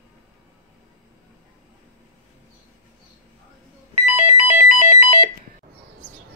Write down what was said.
(no speech)